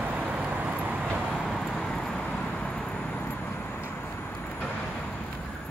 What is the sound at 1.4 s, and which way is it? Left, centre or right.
Vehicle, centre.